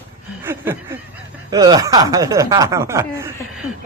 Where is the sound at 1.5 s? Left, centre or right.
Centre.